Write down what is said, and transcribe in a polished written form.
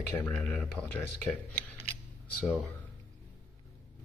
Camera, I apologize. Okay, so.